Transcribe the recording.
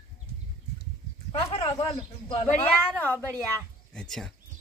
बढ़िया रहो, बढ़िया। अच्छा।